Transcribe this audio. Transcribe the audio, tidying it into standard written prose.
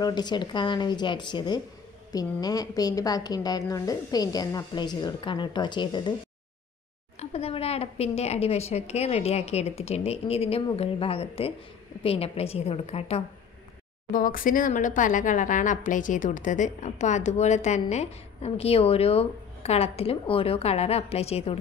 ഒട്ടിച്ചെടുക്കാമെന്നാണ് വിചാരിച്ചത്. പിന്നെ പെയിൻറ്റ് ബാക്കി ഉണ്ടായിരുന്നതുകൊണ്ട് പെയിൻറ്റ് തന്നെ അപ്ലൈ ചെയ്ത് കൊടുക്കുകയാണ് കേട്ടോ ചെയ്തത്. അപ്പോൾ നമ്മുടെ അടപ്പിന്റെ അടിവശമൊക്കെ റെഡിയാക്കി എടുത്തിട്ടുണ്ട്. ഇനി ഇതിന്റെ മുകൾ ഭാഗത്ത് പെയിൻറ്റ് അപ്ലൈ ചെയ്ത് കൊടുക്കാം കേട്ടോ. ബോക്സിന് നമ്മൾ പല കളറാണ് അപ്ലൈ ചെയ്ത് കൊടുത്തത്. അപ്പോൾ അതുപോലെ തന്നെ നമുക്ക് ഈ ഓരോ കളത്തിലും ഓരോ കളർ അപ്ലൈ ചെയ്ത് കൊടുക്കാം.